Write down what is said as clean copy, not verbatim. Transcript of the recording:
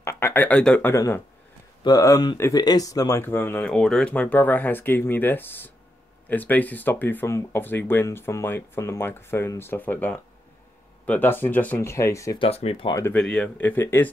I don't know. But if it is the microphone I ordered, my brother has gave me this. It's basically stop you from obviously wind from the microphone and stuff like that. But that's just in case if that's gonna be part of the video. If it is